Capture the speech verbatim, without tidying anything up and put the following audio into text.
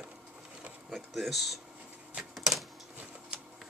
Like this.